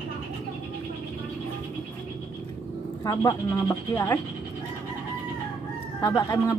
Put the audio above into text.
Saba ng mga bakya eh. Saba kay mga.